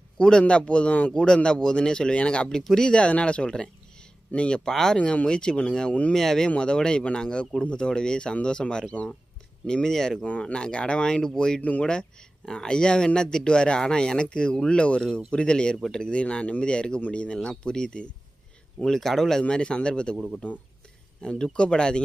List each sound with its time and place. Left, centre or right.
0.4 s speech: left
2.5 s speech: centre
4.6 s speech: centre
4.9 s speech: left
6.5 s speech: left
10.4 s speech: left; by 19.4 s centre
19.4 s speech: left
21.2 s speech: left